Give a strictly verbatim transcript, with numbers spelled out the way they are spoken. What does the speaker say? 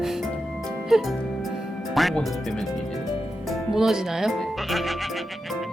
한 곳에서 빼면 이제 무너지나요? 네.